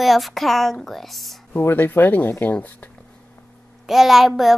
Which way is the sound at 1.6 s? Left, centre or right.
Left.